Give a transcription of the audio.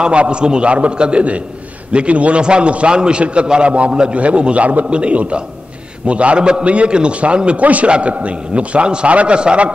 आप उसको मुज़ारबत का दे दें, लेकिन वो नफ़ा नुकसान में शिरकत वाला मामला जो है वो मुज़ारबत में नहीं होता। मुज़ारबत में यह कि नुकसान में कोई शराकत नहीं है, नुकसान सारा का सारा।